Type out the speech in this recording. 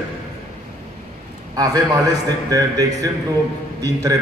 Avem ales, de exemplu, dintre